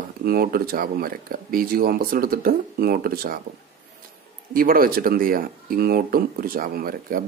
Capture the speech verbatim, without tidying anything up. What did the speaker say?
ഇങ്ങോട്ടൊരു ചാപം വരയ്ക്കുക. B G കോമ്പസിലെടുത്തിട്ട് ഇങ്ങോട്ടൊരു ചാപം, ഇവിടെ വെച്ചിട്ട് എന്ത് ചെയ്യുക, ഇങ്ങോട്ടും ഒരു ചാപം വരയ്ക്കുക.